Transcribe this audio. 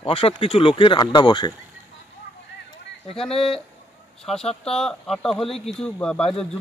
অসৎ কিছু লোকের আড্ডা বসে। এখানে 7:30 8টা হলেই কিছু বাইরের।